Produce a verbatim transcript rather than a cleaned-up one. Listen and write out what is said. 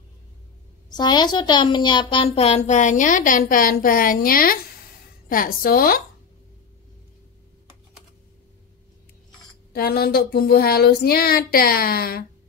Saya sudah menyiapkan bahan-bahannya dan bahan-bahannya bakso. Dan untuk bumbu halusnya ada.